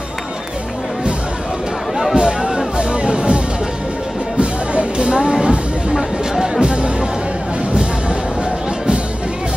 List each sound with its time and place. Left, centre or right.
2.1 s music: centre
4.4 s music: right
5.9 s music: centre
6.6 s music: right